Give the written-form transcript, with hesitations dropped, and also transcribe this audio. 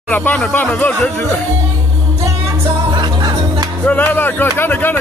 Πάμε, πάμε, δώσε έτσι. Έλα, έλα, κάνε, κάνε.